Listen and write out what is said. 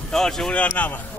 No, ci voleva andare.